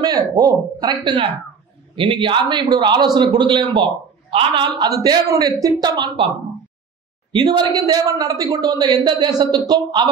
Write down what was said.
ஓ கரெக்டுங்க, இன்னைக்கு யாருமே இப்படி ஒரு ஆலோசனை கொடுக்கலேம்போ. ஆனால் அது தேவனுடைய திட்டமான்னு பார்க்கணும். இதுவரைக்கும் தேவன் நடத்தி கொண்டு வந்த எந்த தேசத்துக்கும் அவர்